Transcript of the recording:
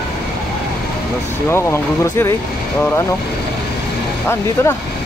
Tapos siguro kung mag-grocery or ano. Ah, dito na.